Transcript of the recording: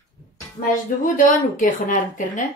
Me ji duhû de nûkê xwe nerm kirine.